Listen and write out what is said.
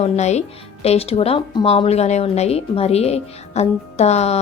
ఉన్నాయి, టేస్ట్ కూడా మామూలుగానే ఉన్నాయి. మరి అంత.